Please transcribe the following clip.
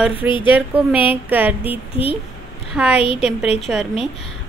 और फ्रीजर को मैं कर दी थी हाई टेम्परेचर में।